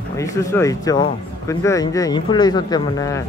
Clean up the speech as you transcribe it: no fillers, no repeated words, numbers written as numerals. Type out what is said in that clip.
있을 수 있죠. 근데 이제 인플레이션 때문에.